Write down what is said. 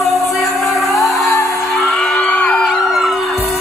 เสียงหน่อย